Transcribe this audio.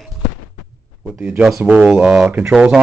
with the adjustable controls on.